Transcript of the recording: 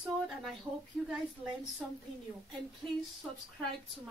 And I hope you guys learned something new, and please subscribe to my